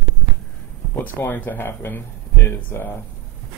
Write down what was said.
What's going to happen is